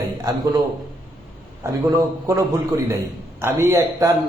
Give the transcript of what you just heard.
আমি কোনো ভুল করি নাই। আমি একটা।